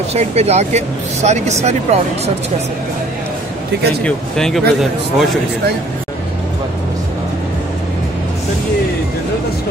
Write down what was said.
Website पे जाके सारी की सारी प्रोडक्ट सर्च कर सकते हैं। ठीक है। Thank you brother, बहुत शुक्रिया। Thank sir ये जनरल का।